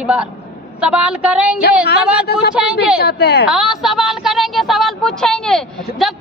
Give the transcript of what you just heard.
बार सवाल करेंगे, सवाल पूछेंगे। हाँ, सवाल करेंगे, सवाल पूछेंगे। जब।